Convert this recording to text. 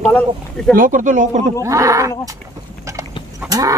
Lock कर दो, lock कर दो।